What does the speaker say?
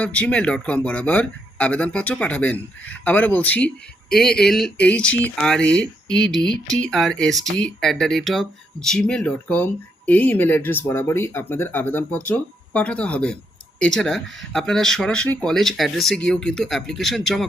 gmail.com বরাবর আবেদনপত্র পাঠাবেন। আবারও বলছি, alheraedtrst@gmail.com এই ইমেল অ্যাড্রেস বরাবরই আপনাদের আবেদনপত্র পাঠাতে হবে। এছাড়া আপনারা সরাসরি কলেজ অ্যাড্রেসে গিয়েও কিন্তু অ্যাপ্লিকেশন জমা।